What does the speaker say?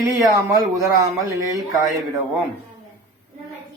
கிழியாமல் உதறாமல் நிழலில் காய விடவும்.